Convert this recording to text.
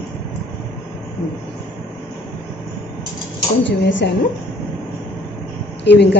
కొంచెం వేసాను. ఇవి ఇంకా.